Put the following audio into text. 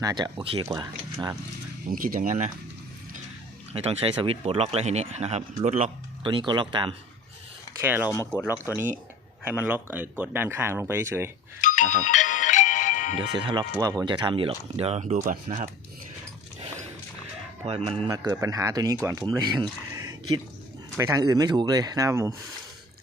น่าจะโอเคกว่านะครับ ผมคิดอย่างนั้นนะ ไม่ต้องใช้สวิตช์ปลดล็อกแล้วทีนี้นะครับรถล็อกตัวนี้ก็ล็อกตาม แค่เรามากดล็อกตัวนี้ ให้มันล็อกกดด้านข้างลงไปเฉยๆนะครับ เดี๋ยวเสร็จถ้าล็อกว่าผมจะทำอยู่หรอก เดี๋ยวดูก่อนนะครับ พอมันมาเกิดปัญหาตัวนี้ก่อนผมเลยยังคิดไปทางอื่นไม่ถูกเลยนะครับผม